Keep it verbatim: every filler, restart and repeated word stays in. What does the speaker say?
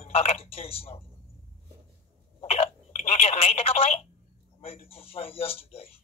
Okay. The case number. You just made the complaint? I made the complaint yesterday.